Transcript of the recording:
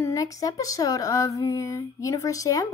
Next episode of Universe Sandbox.